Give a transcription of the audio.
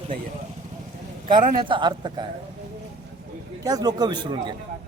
नाही आहे. कारण याचा अर्थ काय की आज लोक विसरून गेले.